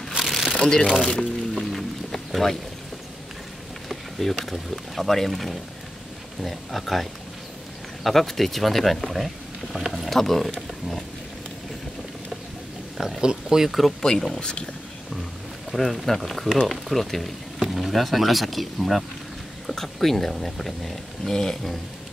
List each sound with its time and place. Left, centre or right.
0.2 s a sound: centre
0.5 s speech: centre
1.5 s music: centre
3.9 s speech: centre
12.9 s speech: centre
13.2 s speech: centre
13.7 s speech: centre
14.0 s speech: centre
15.7 s speech: centre